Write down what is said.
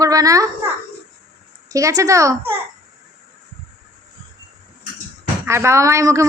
করবে না, ঠিক আছে তো? আর বাবা মায়ের মুখে।